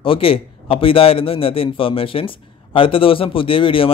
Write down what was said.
Okay, അപ്പോൾ ഇതായിരുന്നു ഇന്നത്തെ ഇൻഫർമേഷൻസ്. അടുത്ത ദിവസം പുതിയ വീഡിയോ.